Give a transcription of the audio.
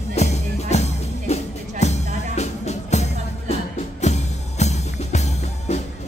Egal decât specializarea în însoțire calculare.